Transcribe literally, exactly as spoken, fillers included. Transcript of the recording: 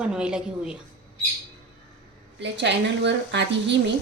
बनवायला घेऊया. आपल्या चॅनलवर आधीही मी.